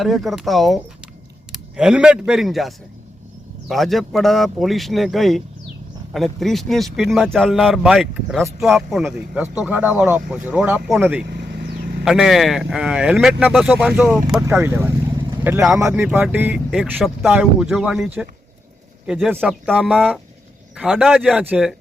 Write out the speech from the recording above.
કાર્યકર્તાઓ હેલ્મેટ પહેરીને જશે. ભાજપવાળા પોલીસને કહી અને 30ની સ્પીડમાં ચાલનાર બાઇક રસ્તો આપવો નથી, રસ્તો ખાડાવાળો આપવો છે, રોડ આપવો નથી અને હેલ્મેટના 200-500 પટકાવી લેવા છે. એટલે આમ આદમી પાર્ટી એક સપ્તાહ એવું ઉજવવાની છે કે જે સપ્તાહમાં ખાડા જ્યાં છે.